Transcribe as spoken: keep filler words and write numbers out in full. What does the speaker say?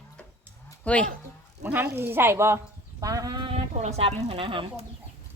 เฮ้ยมึงห้ามที่ใส่บ่ป้าโทรศัพท์มึงหั่นนะหำ